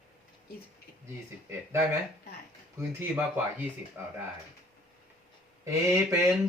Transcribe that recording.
21 21 ได้ไหม ได้ พื้นที่มากกว่า 20 เอาได้ A เป็น